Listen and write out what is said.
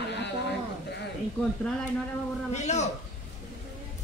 Encontrarla y no le va a borrar la.